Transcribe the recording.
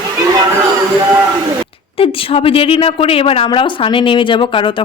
তো সবে দেরি না করে এবার আমরাও স্নানে নেমে যাব, কারণ।